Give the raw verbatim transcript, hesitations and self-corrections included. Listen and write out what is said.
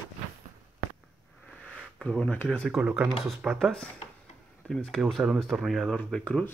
Pues bueno, aquí le estoy colocando sus patas. Tienes que usar un destornillador de cruz.